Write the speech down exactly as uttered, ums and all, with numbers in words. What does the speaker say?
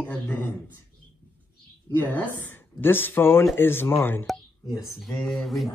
At the end. Yes. This phone is mine. Yes, very nice.